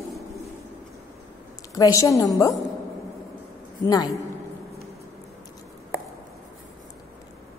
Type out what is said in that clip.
Question number 9.